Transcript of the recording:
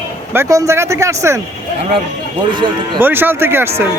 ভাই, কোন জায়গা থেকে আসছেন? আমরা বরিশাল থেকে। বরিশাল থেকে আসছেন।